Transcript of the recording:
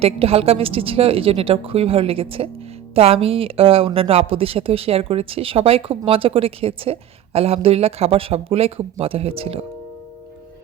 এটা একটু হালকা মিষ্টি ছিল, এই জন্য এটা খুবই ভালো লেগেছে। তো আমি অন্যান্য আপুদের সাথেও শেয়ার করেছি, সবাই খুব মজা করে খেয়েছে। আলহামদুলিল্লাহ, খাবার সবগুলোই খুব মজা হয়েছিল।